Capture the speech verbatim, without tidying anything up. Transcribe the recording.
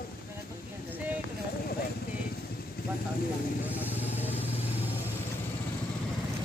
Kailangan quinse, kailangan twenty.